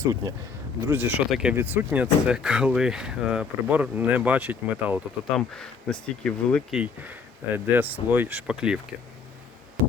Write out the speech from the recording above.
Відсутнє. Друзі, що таке відсутнє? Це коли прибор не бачить металу. Тобто там настільки великий йде слой шпаклівки.